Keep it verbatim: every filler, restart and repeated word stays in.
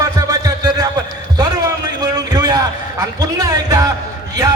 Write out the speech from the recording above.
बाबासाहेबांच्या चरणी आपण सर्व मिळून घेऊया आणि पुन्हा एकदा या.